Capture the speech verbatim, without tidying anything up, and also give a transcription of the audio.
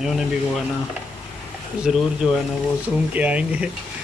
उन्हें भी वो है ना ज़रूर जो है ना वो सूंघ के आएंगे।